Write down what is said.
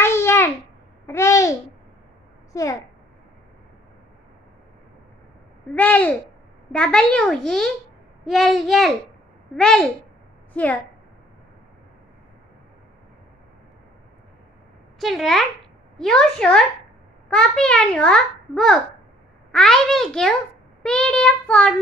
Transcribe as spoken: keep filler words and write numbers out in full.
I N, rain. Here. Well, W E L L, well. Here. Children, you should copy on your book. I will give P D F format.